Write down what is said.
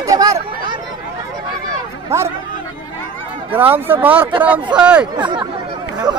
बाहर बाहर। ग्राम से बाहर, ग्राम से।